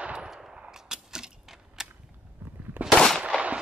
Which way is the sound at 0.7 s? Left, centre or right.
Centre.